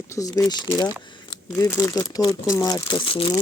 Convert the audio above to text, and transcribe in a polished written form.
35 lira. Ve burada Torku markasının.